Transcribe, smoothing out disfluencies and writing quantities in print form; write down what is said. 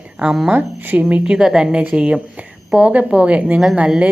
അമ്മ ക്ഷമിക്കുക തന്നെ ചെയ്യും. പോകെ പോകെ നിങ്ങൾ നല്ല